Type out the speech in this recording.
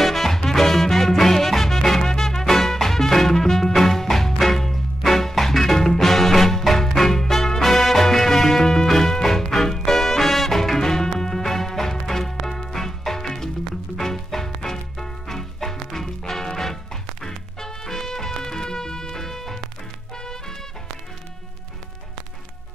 I dig.